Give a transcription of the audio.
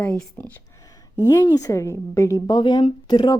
Zaistnieć. Jeniserii byli bowiem drogą.